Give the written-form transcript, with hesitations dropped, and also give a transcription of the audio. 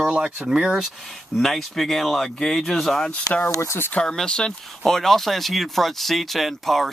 Door locks and mirrors. Nice big analog gauges. OnStar. What's this car missing? Oh, it also has heated front seats and power